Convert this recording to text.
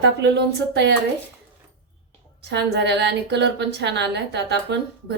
आता आपलं लोणचं तयार आहे, छान झालेलं आहे आणि कलर पण छान आलाय. तर आता आपण.